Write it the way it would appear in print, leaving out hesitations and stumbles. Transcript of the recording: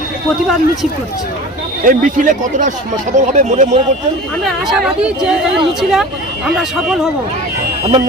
প্রতিবাদ মিছিল করছি। এই মিছিলে কতটা সফল হবে মনে মনে করছেন? আমরা আশাবাদী যে এই মিছিলে আমরা সফল হব। আপনার